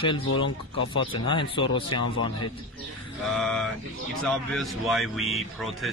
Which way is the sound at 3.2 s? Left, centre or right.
Centre.